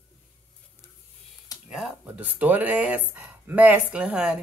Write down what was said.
Yeah, a distorted ass masculine, honey.